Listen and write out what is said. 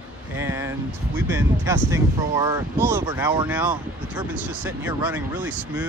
And we've been testing for a little over an hour now. The turbine's just sitting here running really smooth.